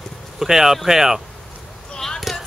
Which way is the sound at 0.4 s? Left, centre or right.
Centre.